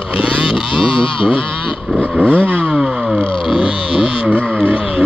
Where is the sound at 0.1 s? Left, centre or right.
Right.